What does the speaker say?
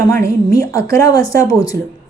प्रमाणे मी 11 वाजता पोहोचलो.